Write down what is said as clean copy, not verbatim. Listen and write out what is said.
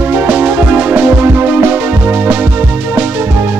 (no speech)